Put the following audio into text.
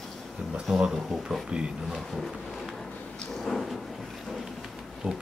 You must know how to hold properly. You do not hold.